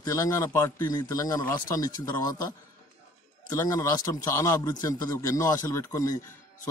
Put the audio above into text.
తెలంగాణ పార్టీని, తెలంగాణ రాష్ట్రాన్ని ఇచ్చిన తర్వాత తెలంగాణ రాష్ట్రం చాలా అభివృద్ధి చెందుతుంది. ఒక ఎన్నో ఆశలు పెట్టుకొని.